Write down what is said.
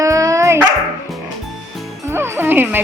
ย เห็นไหม